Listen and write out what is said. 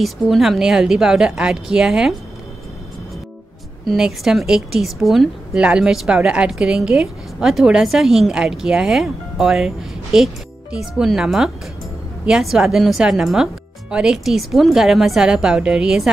Teaspoon हमने हल्दी powder add किया है। नेक्स्ट हम 1 टीस्पून लाल मिर्च पाउडर ऐड करेंगे और थोड़ा सा हींग ऐड किया है और 1 टीस्पून नमक या स्वाद अनुसार नमक और 1 टीस्पून गरम मसाला पाउडर। ये